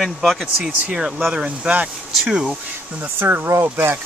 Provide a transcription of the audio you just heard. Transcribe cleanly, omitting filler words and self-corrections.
Bucket seats here, leather in back two. Then the third row back